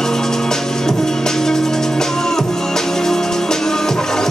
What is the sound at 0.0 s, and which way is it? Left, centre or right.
Music, centre.